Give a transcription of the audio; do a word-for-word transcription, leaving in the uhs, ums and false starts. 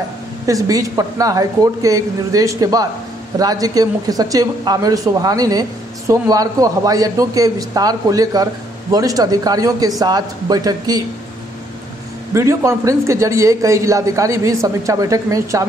इस बीच पटना हाईकोर्ट के एक निर्देश के बाद राज्य के मुख्य सचिव आमिर सुबहानी ने सोमवार को हवाई अड्डों के विस्तार को लेकर वरिष्ठ अधिकारियों के साथ बैठक की। वीडियो कॉन्फ्रेंस के जरिए कई जिलाधिकारी भी समीक्षा बैठक में शामिल।